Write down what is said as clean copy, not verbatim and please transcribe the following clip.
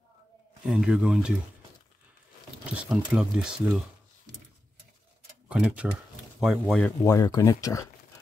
And you're going to just unplug this little connector, white wire connector.